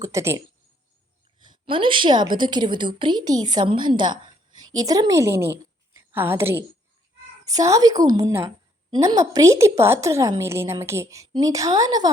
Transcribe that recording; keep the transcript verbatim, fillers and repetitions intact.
ಹೋಗುತ್ತದೆ. ಮನುಷ್ಯ ಬದುಕಿರುವುದು ಪ್ರೀತಿ, ಸಂಬಂಧ ಇದರ ಮೇಲೇನೆ. ಆದರೆ ಸಾವಿಗೂ ಮುನ್ನ ನಮ್ಮ ಪ್ರೀತಿ ಪಾತ್ರರ ಮೇಲೆ ನಮಗೆ ನಿಧಾನವಾಗಿ.